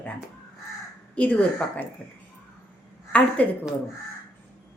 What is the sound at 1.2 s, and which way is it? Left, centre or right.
Speech, centre.